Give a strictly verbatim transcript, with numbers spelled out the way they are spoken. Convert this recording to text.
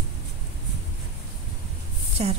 Cara